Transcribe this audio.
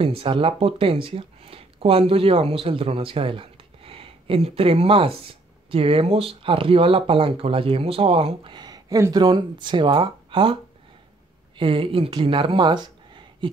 Pensar la potencia cuando llevamos el dron hacia adelante. Entre más llevemos arriba la palanca o la llevemos abajo, el dron se va a inclinar más y